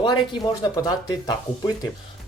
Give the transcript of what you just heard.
Товар, який можна продати та купити.